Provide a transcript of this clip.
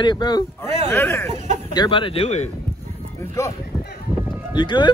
It, bro. Hell yeah. They're about to do it. Let's go. You good?